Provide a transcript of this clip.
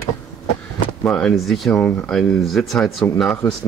Mal eine Sicherung, eine Sitzheizung nachrüsten.